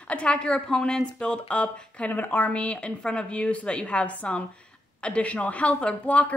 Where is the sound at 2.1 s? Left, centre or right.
Left.